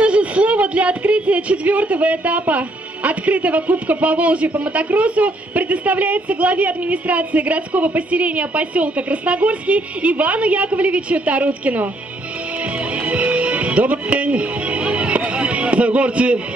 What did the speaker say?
Же слово для открытия четвертого этапа открытого Кубка Поволжья по мотокроссу предоставляется главе администрации городского поселения поселка Красногорский Ивану Яковлевичу Таруткину. Добрый день, красногорцы.